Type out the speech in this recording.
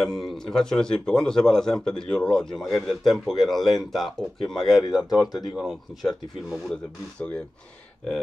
Vi faccio un esempio: quando si parla sempre degli orologi, magari del tempo che rallenta o che magari tante volte dicono in certi film pure si è visto che